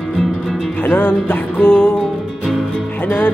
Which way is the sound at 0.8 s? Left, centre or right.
Left.